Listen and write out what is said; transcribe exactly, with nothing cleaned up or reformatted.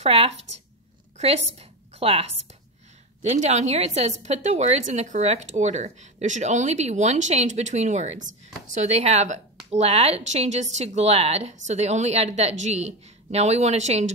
Craft, crisp, clasp. Then down here it says put the words in the correct order. There should only be one change between words. So they have lad changes to glad, so they only added that G. Now we want to change